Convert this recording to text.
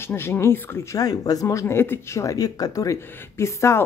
Конечно же, не исключаю, возможно, этот человек, который писал